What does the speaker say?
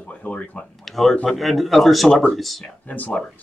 What, Hillary Clinton? Hillary Clinton and other celebrities. Yeah, and celebrities.